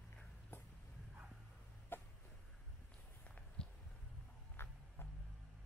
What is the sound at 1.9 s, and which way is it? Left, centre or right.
Cough, left.